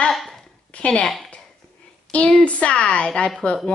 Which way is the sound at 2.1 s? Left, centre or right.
Left.